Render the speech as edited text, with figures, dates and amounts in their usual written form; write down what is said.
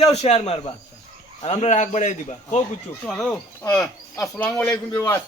Share মারবা। আর আমরারে আগ বাড়াই দিবা। কও কুছু। আসসালামু আলাইকুম ভিউয়ার্স।